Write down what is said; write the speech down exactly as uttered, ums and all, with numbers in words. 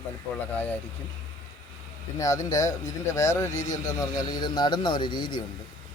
വലിപ്പമുള്ള കായായിരിക്കും. പിന്നെ അതിന്റെ ഇതിന്റെ വേറൊരു രീതി എന്താണെന്ന് പറഞ്ഞാൽ ഇത് നടുന്ന ഒരു രീതിയുണ്ട്.